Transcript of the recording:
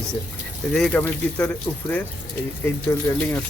যাই হোক, আমি ভিতরে উপরে এই তো রেলিং আছে।